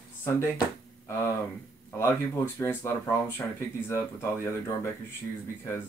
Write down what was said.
Sunday. A lot of people experienced a lot of problems trying to pick these up with all the other Doernbecher shoes because